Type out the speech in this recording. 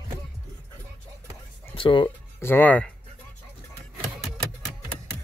So, Zamar.